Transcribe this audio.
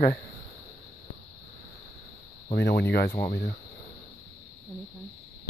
Okay. Let me know when you guys want me to. Anytime.